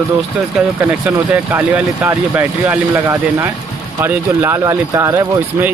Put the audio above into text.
तो दोस्तों इसका जो कनेक्शन होता है, काली वाली तार ये बैटरी वाली में लगा देना है और ये जो लाल वाली तार है वो इसमें।